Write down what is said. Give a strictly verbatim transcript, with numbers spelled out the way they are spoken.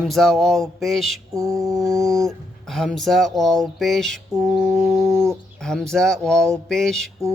Hamza wow পেশ উ, Hamza wow পেশ উ, Hamza wow পেশ উ।